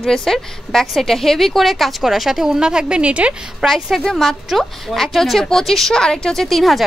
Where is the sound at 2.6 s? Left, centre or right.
Centre.